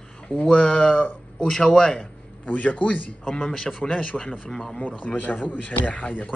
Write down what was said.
وشوايه. وجاكوزي. هم ما شافوناش وإحنا في المعمورة، خد ما بالك. شافوش اي حاجة.